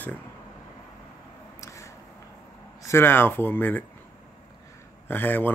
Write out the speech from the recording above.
Sit down for a minute. I had one.